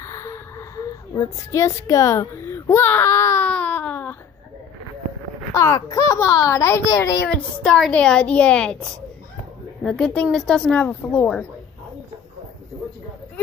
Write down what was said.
Let's just go. Wow! Oh, come on! I didn't even start it yet. The good thing this doesn't have a floor.